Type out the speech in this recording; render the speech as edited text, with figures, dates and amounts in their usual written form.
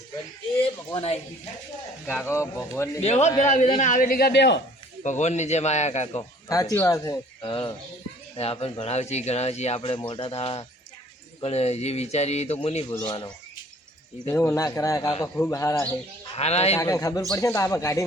એ ભગવાન આવી. કાકો ભગવાનની બેહો પેલા વેદાના આવે લીગા બેહો. ભગવાનની જેમ આયા કાકો. સાચી વાત છે. હા, એ આપણને ભણાવશી ગણાવશી, આપણે મોટા થા, પણ જે વિચાર્યું એ તો હું નહીં ભૂલવાનો. ઈ તો એવું ના કરાય, કાકો ખૂબ સારા છે. હારા. કાકાને ખબર પડશે ને તો આપણે કાઢી.